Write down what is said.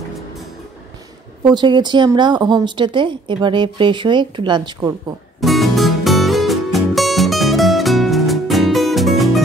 পৌঁছে গেছি আমরা হোমস্টেতে। এবারে ফ্রেশ হয়ে একটু লাঞ্চ করব।